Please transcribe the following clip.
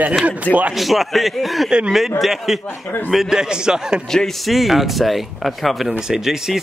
Flashlight in midday sun. JC, I'd confidently say JC's